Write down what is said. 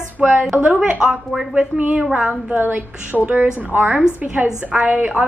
Was a little bit awkward with me around the like shoulders and arms because I